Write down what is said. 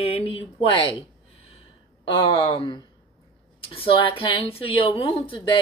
Anyway, so I came to your room today.